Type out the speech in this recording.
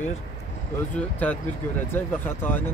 Özü tədbir görəcək və Xətainin.